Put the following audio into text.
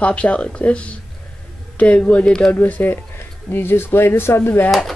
Pops out like this. Then when you're done with it, you just lay this on the mat.